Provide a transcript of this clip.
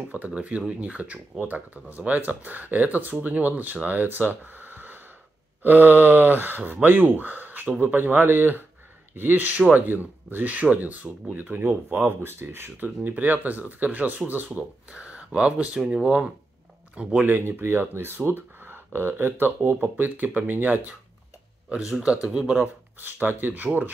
Фотографируй не хочу. Вот так это называется. Этот суд у него начинается в маю. Чтобы вы понимали, еще один суд будет у него в августе еще. Тут неприятность, короче, суд за судом. В августе у него более неприятный суд. Это о попытке поменять результаты выборов в штате Джорджия.